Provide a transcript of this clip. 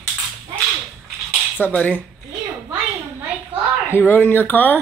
What's up, buddy? He rode in my car. He rode in your car?